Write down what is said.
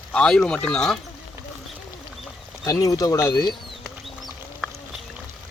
Oil மட்டும்தான், தண்ணி ஊற்றக்கூடாது.